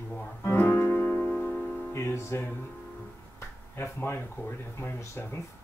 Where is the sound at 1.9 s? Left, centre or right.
Left.